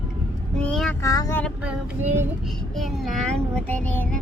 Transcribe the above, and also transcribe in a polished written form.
นี่นะคะก็จะเป็น เล่นน้ำดูทะเลนะ